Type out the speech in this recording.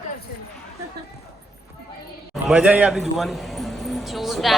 મજા આવી આરતી જોવાની? જોરદાર.